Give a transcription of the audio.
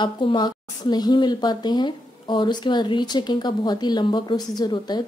आपको मार्क्स नहीं मिल पाते हैं और उसके बाद रीचेकिंग का बहुत ही लंबा प्रोसीजर होता है।